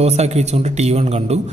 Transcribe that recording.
Close ആക്കി വെച്ചുകൊണ്ട് T1 കണ്ടു.